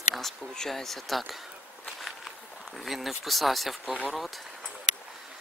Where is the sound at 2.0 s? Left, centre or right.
Centre.